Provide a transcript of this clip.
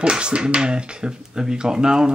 Books that you make have you got now?